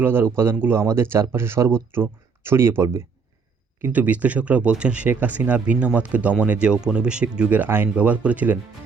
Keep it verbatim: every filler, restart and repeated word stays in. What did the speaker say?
উপাদানগুলো আমাদের চারপাশে সর্বত্র ছড়িয়ে পড়বে। কিন্তু বিশ্লেষকরা বলছেন, শেখ হাসিনা ভিন্নমতকে দমনে যে ঔপনিবেশিক যুগের আইন ব্যবহার করেছিলেন,